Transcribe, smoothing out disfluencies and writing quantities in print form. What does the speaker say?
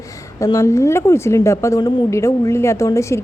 നല്ല കൊഴിച്ചിലുണ്ട്. അപ്പോൾ അതുകൊണ്ട് മുടിയുടെ ഉള്ളില്ലാത്തതുകൊണ്ട് ശരിക്കും.